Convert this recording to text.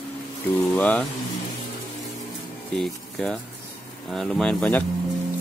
2, 3, nah, lumayan banyak.